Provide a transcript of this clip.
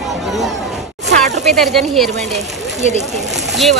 60 रुपये दर्जन hair band है, ये देखिए ये।